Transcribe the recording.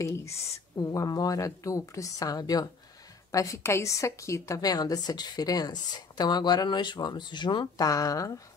Fez o amora duplo, sabe, ó. Vai ficar isso aqui, tá vendo essa diferença? Então, agora nós vamos juntar.